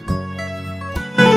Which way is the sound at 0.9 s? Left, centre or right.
Centre.